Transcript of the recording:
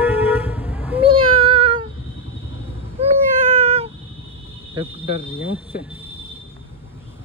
डर रही है मुझसे।